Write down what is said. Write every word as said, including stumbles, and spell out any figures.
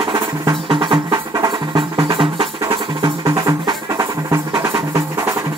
(no speech)